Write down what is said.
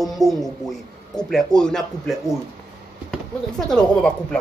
Mbongo boye, couple oyo na couple oyo, fata na okoma bacouple.